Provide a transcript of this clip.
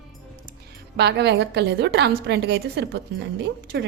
బాగా వేగక్కర్లేదు, ట్రాన్స్పరెంట్గా అయితే సరిపోతుందండి. చూడండి.